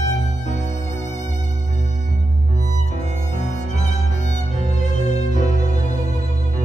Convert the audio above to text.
(no speech)